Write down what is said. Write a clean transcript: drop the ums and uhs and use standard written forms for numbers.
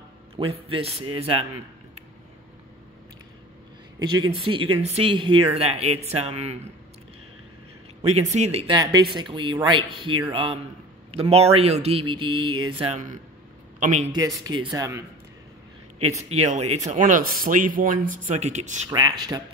With this is, as you can see here that it's, we can see that basically right here, the Mario DVD is, I mean, disc is, it's, you know, it's one of those sleeve ones, so like it gets scratched up.